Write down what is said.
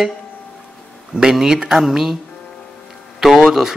Venid a mí todos.